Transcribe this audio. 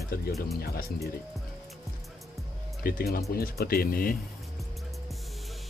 Dia udah menyala sendiri. Fitting lampunya seperti ini.